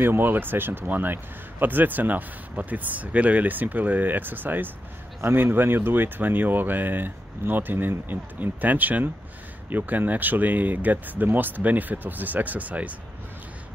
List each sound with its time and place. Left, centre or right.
0.0 s speech: right